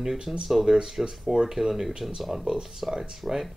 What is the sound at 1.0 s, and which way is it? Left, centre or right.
Speech, centre.